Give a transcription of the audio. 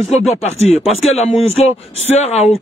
Doit partir parce que la MONUSCO sert à